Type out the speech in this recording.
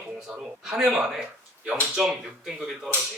공사로 한 해 만에 0.6등급이 떨어진.